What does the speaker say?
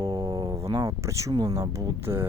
Вона от причумлена буде.